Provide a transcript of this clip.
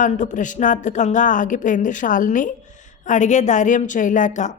అంటూ ప్రశ్నార్థకంగా ఆగిపోయింది శాలిని అడిగే ధైర్యం చేయలేక.